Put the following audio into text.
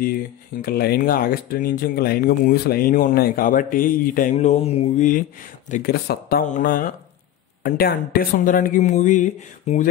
ఇంకా లైన్గా ఆగస్టు నుంచి ఇంకా లైన్గా మూవీస్ లైన్గా ఉన్నాయి. కాబట్టి ఈ టైంలో మూవీ దగ్గర సత్తా ఉన్న అంటే సుందరానికి మూవీ.